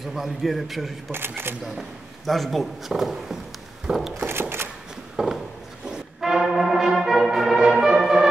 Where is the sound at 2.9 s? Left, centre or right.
Centre.